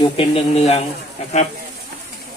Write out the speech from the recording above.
อยู่เป็นเนืองๆนะครับ